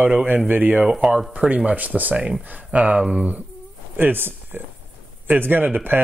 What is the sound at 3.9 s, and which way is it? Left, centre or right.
Speech, right.